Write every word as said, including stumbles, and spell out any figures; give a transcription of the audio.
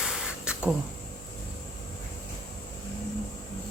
두꺼워.